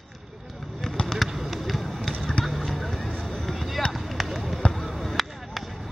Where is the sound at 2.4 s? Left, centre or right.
Left.